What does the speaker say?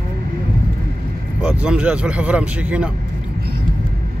وتزمجات في الحفرة مشي كاينه.